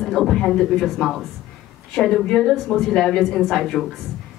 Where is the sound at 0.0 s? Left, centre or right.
Centre.